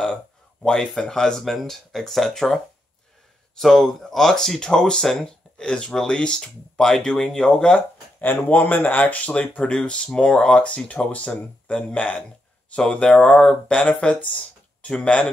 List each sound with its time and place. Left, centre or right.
0.0 s speech: centre
1.4 s speech: centre
8.2 s speech: left
9.6 s speech: left